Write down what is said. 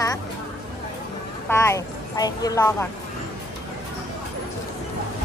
ไปยืนรอก่อน